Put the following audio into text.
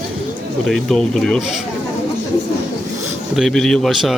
Burayı dolduruyor. Buraya bir yılbaşı.